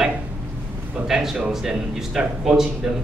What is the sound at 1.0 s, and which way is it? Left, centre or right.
A man's voice, centre.